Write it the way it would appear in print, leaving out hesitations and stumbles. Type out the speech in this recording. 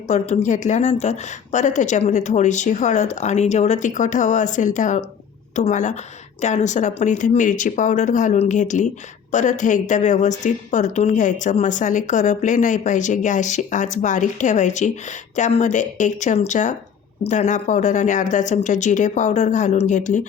परतून घेतल्यानंतर परत त्याच्यामध्ये थोडीशी हळद आणि जेवढं तिखट हवं असेल त्या तुम्हाला त्यानुसार आपण इथे मिरची पावडर घालून घेतली. परत हे एकदा व्यवस्थित परतून घ्यायचं. मसाले करपले नाही पाहिजे. गॅसची आच बारीक ठेवायची. त्यामध्ये 1 चमचा धणा पावडर आणि अर्धा चमचा जिरे पावडर घालून घेतली.